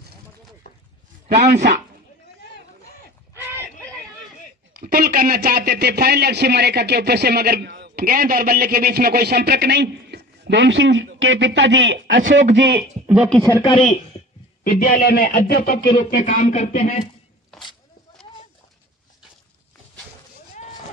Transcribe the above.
रामसा पुल करना चाहते थे फाइनल सीमा रेखा के ऊपर से, मगर गेंद और बल्ले के बीच में कोई संपर्क नहीं। भूम सिंह के पिताजी अशोक जी जो कि सरकारी विद्यालय में अध्यापक के रूप में काम करते हैं।